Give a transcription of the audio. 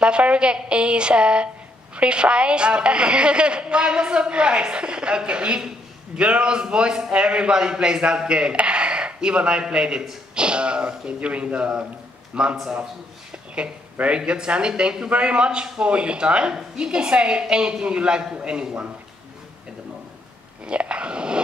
My favorite game is Free Fire. Why am I surprised? Okay, if girls, boys, everybody plays that game. Even I played it okay, during the months off. Okay, very good, Sandy. Thank you very much for your time. You can say anything you like to anyone at the moment. Yeah.